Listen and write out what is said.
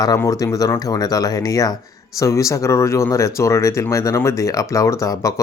आरामवरती मित्रांनो ठेवण्यात आला आहे. आणि या 26/11 रोजी होणाऱ्या चोराडे येथील मैदानामध्ये आपला आवडता.